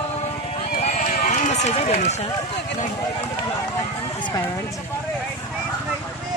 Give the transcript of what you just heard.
Ano masaya din siya? Aspirant.